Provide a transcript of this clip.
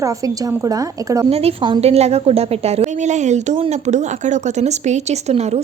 Traffic jam కూడా. ఇక్కడ ఉన్నది ఫౌంటైన్ లాగా కూడా పెట్టారు. మేము ఇలా వెళ్తూ ఉన్నప్పుడు అక్కడ ఒకతను స్పీచ్ ఇస్తున్నారు.